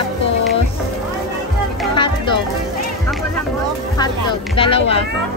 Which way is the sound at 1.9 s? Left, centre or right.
Centre.